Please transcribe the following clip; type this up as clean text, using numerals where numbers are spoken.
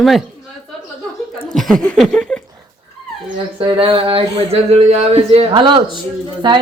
એક સાઈડ આંખમાં જળજળી આવે છે. હાલો.